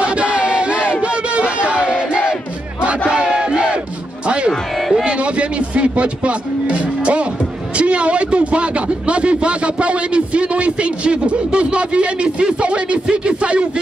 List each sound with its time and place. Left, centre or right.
0.0 s crowd: right
0.8 s battle cry: right
4.5 s music: centre
5.0 s a sound: right
7.7 s a man's voice: right